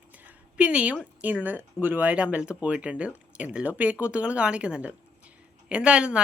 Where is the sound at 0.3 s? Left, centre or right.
Right.